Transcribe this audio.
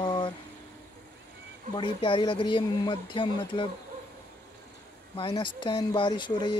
और बड़ी प्यारी लग रही है, मध्यम मतलब -10 बारिश हो रही है।